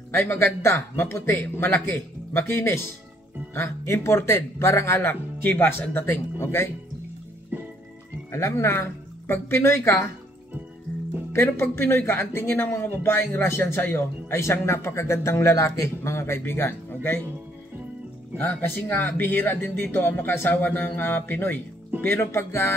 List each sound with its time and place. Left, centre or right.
0.1 s speech: left
5.0 s speech: left
7.5 s music: right
8.3 s speech: left
11.3 s speech: left
18.4 s speech: left